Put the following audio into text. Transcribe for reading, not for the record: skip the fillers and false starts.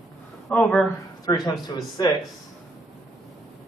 Over 3 times 2 is 6.